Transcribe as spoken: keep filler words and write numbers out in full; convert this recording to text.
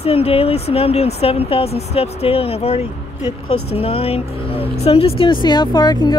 In daily, so now I'm doing seven thousand steps daily, and I've already did close to nine. So I'm just gonna see how far I can go.